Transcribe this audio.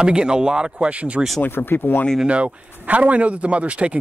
I've been getting a lot of questions recently from people wanting to know, how do I know that the mother's taking